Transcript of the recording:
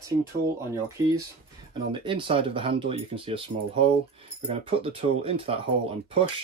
Tool on your keys, and on the inside of the handle you can see a small hole. We're going to put the tool into that hole and push.